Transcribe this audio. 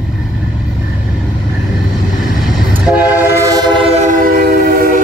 (no speech)